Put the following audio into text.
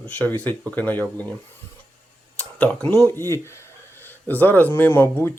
Ще висить поки на яблуні. Так, ну і зараз ми, мабуть,